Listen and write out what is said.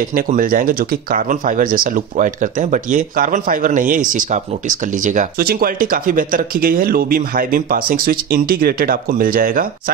देखने को मिल जाएंगे जो कि कार्बन फाइबर जैसा लुक प्रोवाइड करते हैं, बट ये कार्बन फाइबर नहीं है, इस चीज का आप नोटिस कर लीजिएगा। स्विचिंग क्वालिटी काफी बेहतर रखी गई है। Low beam, high beam, passing switch integrated आपको मिल जाएगा।